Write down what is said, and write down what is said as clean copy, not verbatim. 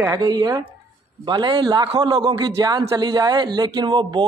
रह गई है। भले ही लाखों लोगों की जान चली जाए, लेकिन वो।